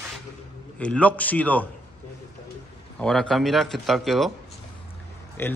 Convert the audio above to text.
El óxido. Ahora acá mira qué tal quedó. El